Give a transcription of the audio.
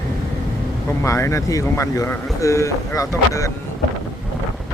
ความหมายหน้าที่ของมันอยู่ฮะก็คือเราต้องเดิน